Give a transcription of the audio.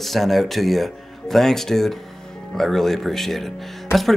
Sent out to you. Thanks, dude. I really appreciate it. That's pretty